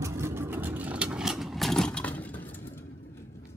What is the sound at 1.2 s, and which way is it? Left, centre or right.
Vehicle, centre.